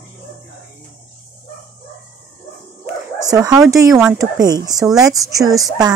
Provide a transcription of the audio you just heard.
So how do you want to pay? So let's choose